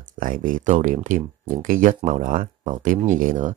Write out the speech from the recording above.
lại bị tô điểm thêm những cái vết màu đỏ, màu tím như vậy nữa.